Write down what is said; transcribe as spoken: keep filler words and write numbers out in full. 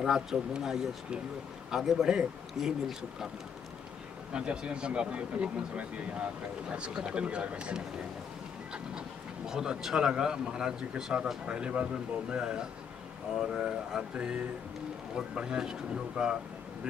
रात चौगुना ये स्टूडियो आगे बढ़े, यही मेरी शुभकामना। आपसे जानना चाहूँगा, आपने अपना बहुमूल्य समय दिया यहाँ आकर, आज उद्घाटन के बारे में क्या कहना चाहेंगे? बहुत अच्छा लगा महाराज जी के साथ आज पहली बार मैं बॉम्बे आया और आते ही बहुत बढ़िया स्टूडियो का।